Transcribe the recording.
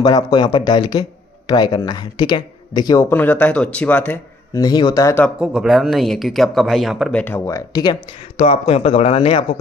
Number आपको यहाँ पर डायल के ट्राई करना है, ठीक है। देखिए ओपन हो जाता है तो अच्छी बात है, नहीं होता है तो आपको घबराना नहीं है क्योंकि आपका भाई यहाँ पर बैठा हुआ है, ठीक है। तो आपको यहाँ पर घबराना नहीं है, आपको।